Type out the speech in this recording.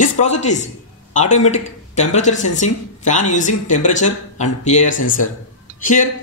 This project is automatic temperature sensing fan using temperature and PIR sensor. Here